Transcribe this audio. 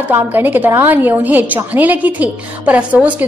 काम करने के दौरान ये उन्हें चाहने लगी थी, पर अफसोस कि।